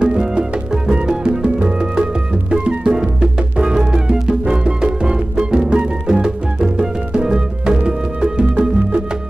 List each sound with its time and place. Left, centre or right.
0.0 s music: centre